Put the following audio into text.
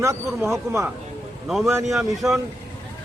রঘুনাথপুর মহকুমা নমানিয়া মিশন।